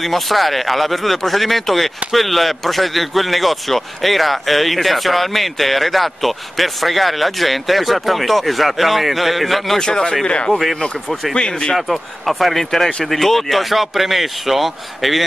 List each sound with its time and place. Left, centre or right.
0.0 s speech: centre
9.8 s speech: centre
10.2 s speech: left
11.7 s speech: centre